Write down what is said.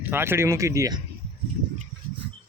વાછડી મૂકી દઈએ.